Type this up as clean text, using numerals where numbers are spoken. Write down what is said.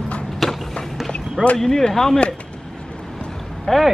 Bro, you need a helmet. Hey.